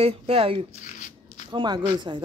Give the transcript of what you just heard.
Where are you? Come and go inside.